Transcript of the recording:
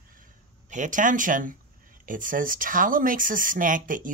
Pay attention. It says Tala makes a snack that you